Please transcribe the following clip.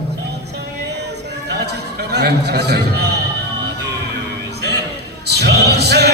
다 같이 그러면 네, 같이 하죠. 하나, 둘, 셋. 천상.